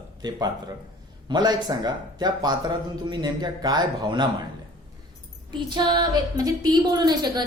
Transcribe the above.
ते पात्र. मला एक सांगा, त्या पात्रातून तुम्ही नेमक्या काय भावना मांडल्या? तिच्या म्हणजे ती बोलू नाही शकत.